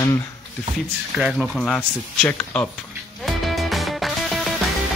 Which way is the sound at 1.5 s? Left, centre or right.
Centre.